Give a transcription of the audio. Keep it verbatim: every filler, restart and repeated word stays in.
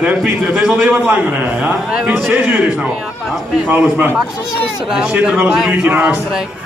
Piet, het is alweer wat langer, hè? Ja? Piet, zes uur is nou al. Ja, Piet Paulusma. Max was gisteravond Hij zit er wel eens een uurtje naast. André.